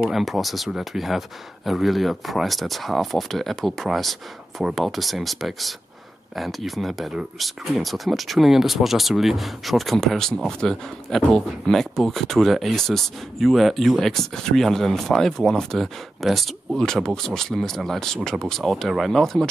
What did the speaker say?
4M processor that we have, really a price that's half of the Apple price for about the same specs and even a better screen. So thank you much for tuning in. This was just a really short comparison of the Apple MacBook to the Asus UX305, one of the best ultrabooks or slimmest and lightest ultrabooks out there right now. Thank you much.